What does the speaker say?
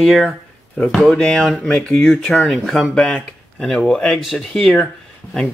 Here, it'll go down, make a U-turn, and come back, and it will exit here and